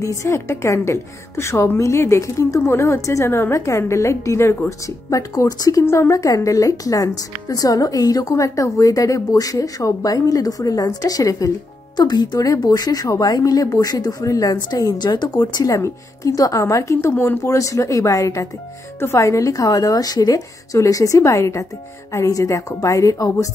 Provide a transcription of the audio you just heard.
দিয়েছে একটা ক্যান্ডেল। তো সব মিলিয়ে দেখে কিন্তু মনে হচ্ছে যেন আমরা candle light dinner করছি, বাট করছি কিন্তু আমরা candle light lunch. তো চলো এইরকম একটা ওয়েদারে বসে সবাই মিলে দুপুরের লাঞ্চটা সেরে ফেলি। তো ভিতরে বসে সবাই মিলে বসে দুপুরের লাঞ্চটা এনজয় তো করছিলামই, কিন্তু আমার কিন্তু মন পড়েছিল এই বাইরেটাতে। তো ফাইনালি খাওয়া দাওয়া সেরে চলে এসেছি বাইরেটাতে। আর এই যে দেখো বাইরের অবস্থা।